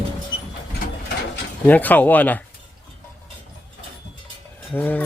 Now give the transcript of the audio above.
ยังเข้าบ่นะ